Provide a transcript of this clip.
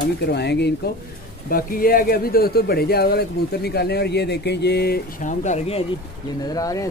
भी करवाएंगे इनको। बाकी ये है कि अभी दोस्तों बड़े जाल वाले कबूतर निकाले और ये देखें ये शाम का गए हैं जी, ये नज़र आ रहे हैं।